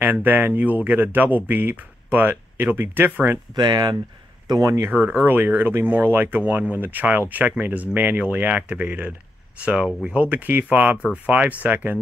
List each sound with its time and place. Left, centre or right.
0.0 s speech: right
3.5 s speech: right
4.5 s speech: right
4.8 s speech: right